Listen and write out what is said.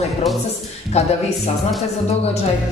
Proces kada vi saznate za događaj.